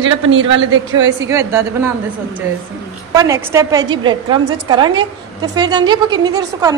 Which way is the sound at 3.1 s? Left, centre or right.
Centre.